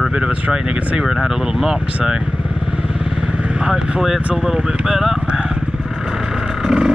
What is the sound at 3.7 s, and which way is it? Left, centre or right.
Speech, centre.